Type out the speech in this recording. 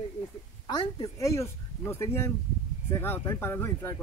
Antes ellos nos tenían cerrado también para no entrar.